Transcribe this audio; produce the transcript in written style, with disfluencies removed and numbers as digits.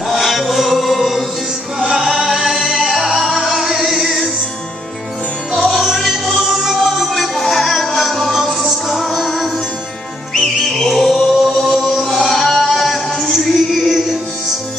I close my eyes, only for a moment and I'm almost gone. All my dreams.